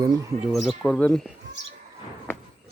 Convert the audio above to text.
যোগাযোগ করবেন।